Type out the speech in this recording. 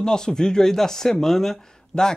Nosso vídeo aí da semana da